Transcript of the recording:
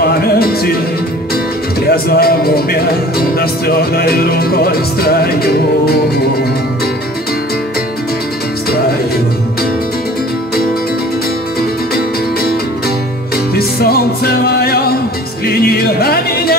Памяти, в трезвом уме, да с твердой рукой в строю, в строю. Ты, солнце мое, взгляни на меня.